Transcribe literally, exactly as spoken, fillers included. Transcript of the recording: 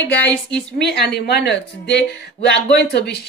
Guys, it's me and Emmanuel. Today we are going to be.